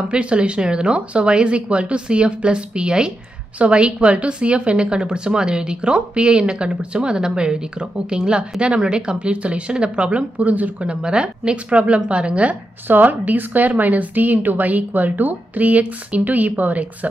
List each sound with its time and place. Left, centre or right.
0.1 s a woman's voice: right
12.8 s a woman's voice: right